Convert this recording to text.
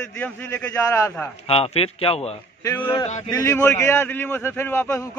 DMC लेके जा रहा था। हाँ, फिर क्या हुआ? फिर वो दिल्ली मोड़ गया, दिल्ली मोड़ से फिर वापस उसको।